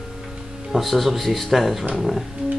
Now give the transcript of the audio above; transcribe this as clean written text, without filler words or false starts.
Oh, so there's obviously stairs around there.